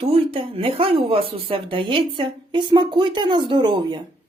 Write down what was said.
Готуйте, нехай у вас усе вдається і смакуйте на здоров'я!